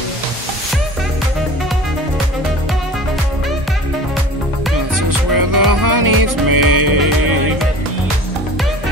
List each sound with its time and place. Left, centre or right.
5.3 s music: right